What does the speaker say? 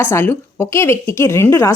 ఒకే వ్యక్తికి రెండు.